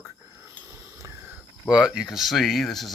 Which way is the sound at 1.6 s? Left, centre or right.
Centre.